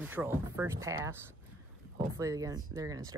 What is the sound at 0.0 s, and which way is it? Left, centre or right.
Speech, centre.